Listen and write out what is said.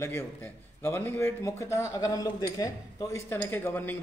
लगे होते हैं। गवर्निंग वेट मुख्यतः अगर हम लोग देखें तो इस तरह के गवर्निंग।